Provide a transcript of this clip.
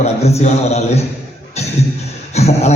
ஒரு அக்ரெசிவான ஒரு ஆள். ஆனால்.